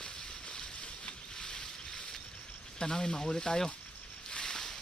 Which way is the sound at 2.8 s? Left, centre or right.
Centre.